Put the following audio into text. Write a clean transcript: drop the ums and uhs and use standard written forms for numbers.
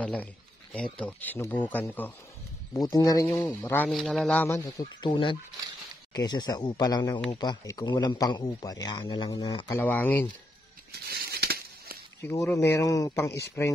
Lang eh. Eto, sinubukan ko. Buti na rin yung maraming nalalaman, natututunan. Kaysa sa upa lang ng upa. Eh kung walang pang upa, hayaan na lang na kalawangin. Siguro merong pang spray.